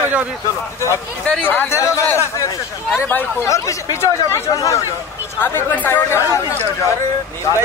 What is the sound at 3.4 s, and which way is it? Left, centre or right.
Speech, left.